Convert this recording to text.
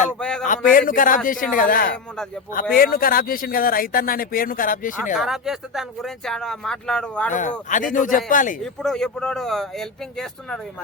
ఆ పేరును ఖరాబ్ చేసిండు కదా. ఏముండదు చెప్పు. ఆ పేరును ఖరాబ్ చేసిండు కదా, రైతన్న అనే పేరును ఖరాబ్ చేసిండు కదా. ఖరాబ్ చేస్తే దాని గురించి మాట్లాడు, అడుగు. అది నువ్వు చెప్పాలి. ఇప్పుడు హెల్పింగ్ చేస్తున్నాడు ఈ.